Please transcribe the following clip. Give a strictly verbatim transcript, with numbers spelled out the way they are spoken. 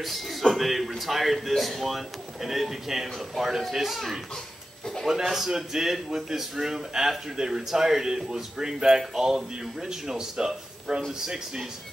So they retired this one and it became a part of history. What NASA did with this room after they retired it was bring back all of the original stuff from the sixties.